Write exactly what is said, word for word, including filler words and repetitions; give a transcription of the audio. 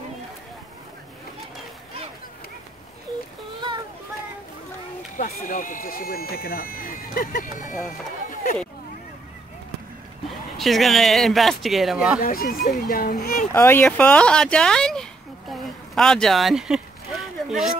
Busted open so she wouldn't pick it up. Uh, She's gonna investigate them all. Yeah, now she's sitting down. Oh, you're full? All done? All done. You just